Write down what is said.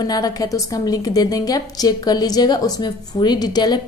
बना रखा है तो उसका हम लिंक दे देंगे, आप चेक कर लीजिएगा, उसमें पूरी डिटेल है।